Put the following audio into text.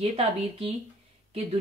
ये ताबीर की कि।